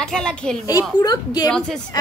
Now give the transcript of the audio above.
খেলা খেলবো। এই পুরো গেম।